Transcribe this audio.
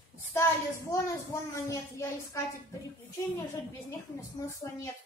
Стали звон и звон монет, я искатель приключений, жить без них мне смысла нет.